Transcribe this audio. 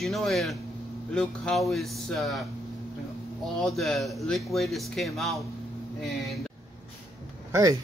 Oil, look how is all the liquid is came out. And hey,